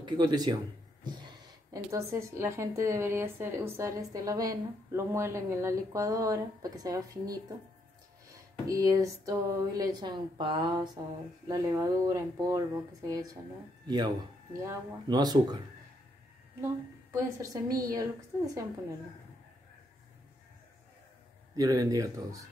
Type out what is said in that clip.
¿Qué condición? Entonces la gente debería usar la avena, lo muelen en la licuadora para que se haga finito. Y esto, y le echan pasas, la levadura en polvo que se echa, ¿no? Y agua. Y agua. No azúcar. No, pueden ser semillas, lo que ustedes desean ponerle. Dios le bendiga a todos.